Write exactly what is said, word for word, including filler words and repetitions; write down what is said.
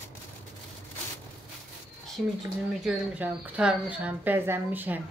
İşimi gücümü görmüşəm, qurtarmışam, bəzənmişəm.